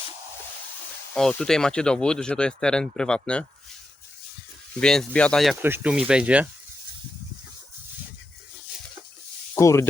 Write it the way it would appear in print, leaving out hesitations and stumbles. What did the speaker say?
O, tutaj macie dowód, że to jest teren prywatny. Więc biada, jak ktoś tu mi wejdzie. Kurde.